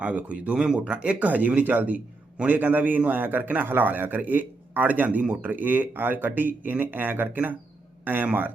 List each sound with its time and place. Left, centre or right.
0.0 s a man's voice: centre